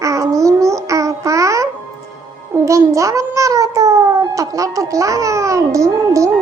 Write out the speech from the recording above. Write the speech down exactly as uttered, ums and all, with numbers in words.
आणि मी आता गंजा बनणार होतो. टकला टकला, ढिंग ढिंग.